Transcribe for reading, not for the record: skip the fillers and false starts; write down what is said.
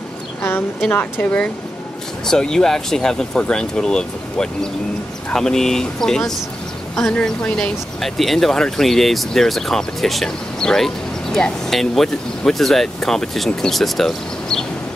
In October. So you actually have them for a grand total of what, how many days? 4 months, 120 days. At the end of 120 days, there's a competition, right? Yes. And what does that competition consist of?